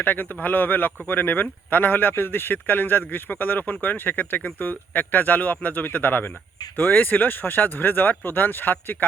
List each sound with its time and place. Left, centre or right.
0.0 s speech: left